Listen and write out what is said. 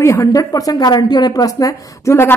ये 100% गारंटी वाले प्रश्न है जो।